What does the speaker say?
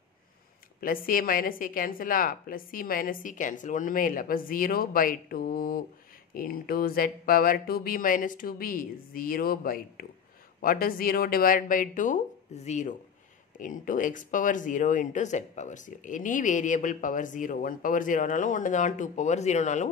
Plus a minus a cancel, plus c minus c cancel, ஒன்றுமே இல்லை. அப்போ 0 by 2 into z power 2b minus 2b, 0 by 2. What is 0 divided by 2? 0 into x power 0 into z power 0. Any variable power 0, 1 power 0 னாலும் 1 தான், 2 power 0 னாலும்.